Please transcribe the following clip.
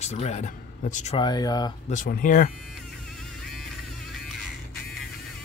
The red. Let's try this one here.